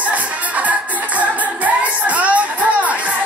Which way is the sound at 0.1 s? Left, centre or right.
Right.